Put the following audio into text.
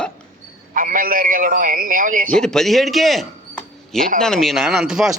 అమ్మాయిల దగ్గరికి వెళ్ళడం అవన్నీ మేము చేసాం. ఏంటి 17కే? ఏంటి నాన్న మీ నాన్న అంత ఫాస్ట్?